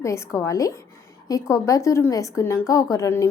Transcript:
వేసుకోవాలి. ఈ కొబ్బరి తురుము వేసుకున్నాక ఒక 2